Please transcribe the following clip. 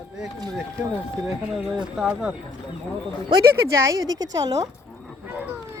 ওইদিকে যাই, ওইদিকে চলো।